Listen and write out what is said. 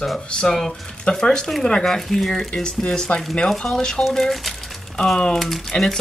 Stuff. So the first thing that I got here is this like nail polish holder, and it's